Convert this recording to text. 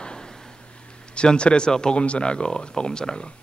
지하철에서 복음 전하고 복음 전하고.